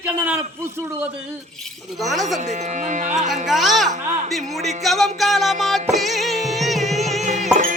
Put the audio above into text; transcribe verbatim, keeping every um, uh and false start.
கண்ணனான பூசுடுவது? அதுதான சந்தேகம். தங்கா, நீ முடிக்கவும் காலமாச்சு.